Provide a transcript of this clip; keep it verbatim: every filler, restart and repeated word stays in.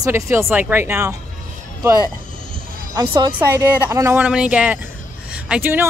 That's what it feels like right now. But I'm so excited. I don't know what I'm gonna get. I do know.